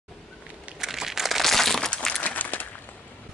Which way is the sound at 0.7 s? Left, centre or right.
Centre.